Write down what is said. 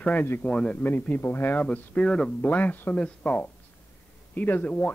Tragic one that many people have, a spirit of blasphemous thoughts. He doesn't want